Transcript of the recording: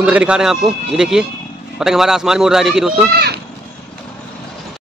करके दिखा रहे हैं आपको। ये देखिए पतंग हमारा आसमान में उड़ रहा है। देखिए दोस्तों।